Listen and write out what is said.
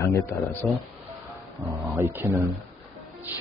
양에 따라서 익히는.